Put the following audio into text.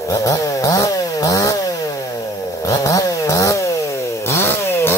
(no speech)